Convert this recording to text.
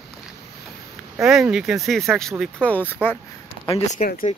And you can see it's actually closed, but I'm just gonna take